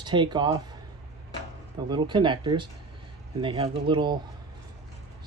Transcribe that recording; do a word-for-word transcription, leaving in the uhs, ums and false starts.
Take off the little connectors, and they have the little